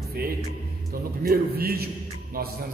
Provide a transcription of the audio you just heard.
Feito. Então, no primeiro vídeo, nós fizemos